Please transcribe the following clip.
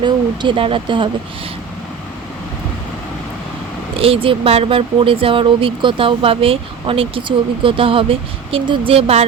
উঠে দাঁড়াতে হবে। এই যে বারবার পড়ে যাওয়ার অভিজ্ঞতাও পাবে, অনেক কিছু অভিজ্ঞতা হবে। কিন্তু যে।